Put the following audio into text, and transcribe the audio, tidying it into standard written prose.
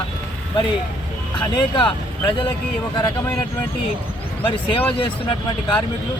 మరి అనేక ప్రజలకి ఒక రకమైనటువంటి మరి సేవ చేస్తున్నటువంటి కార్మికులు.